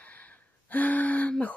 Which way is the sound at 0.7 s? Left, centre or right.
Left.